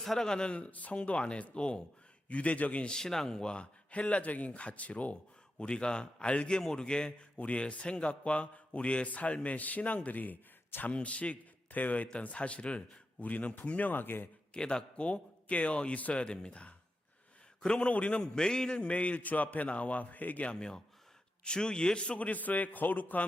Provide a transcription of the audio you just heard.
살아가는 성도 안에도 유대적인 신앙과 헬라적인 가치로 우리가 알게 모르게 우리의 생각과 우리의 삶의 신앙들이 잠식 되어 있다는 사실을 우리는 분명하게 깨닫고 깨어 있어야 됩니다. 그러므로 우리는 매일매일 주 앞에 나와 회개하며 주 예수 그리스도의 거룩한